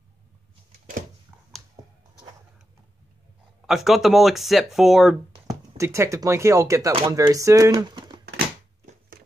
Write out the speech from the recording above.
I've got them all except for Detective Blinky. I'll get that one very soon.